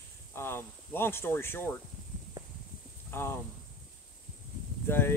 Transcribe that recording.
Long story short, they